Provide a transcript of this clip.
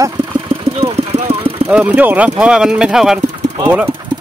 มันโยกนะเพราะว่ามันไม่เท่ากันโอ้โหแล้ว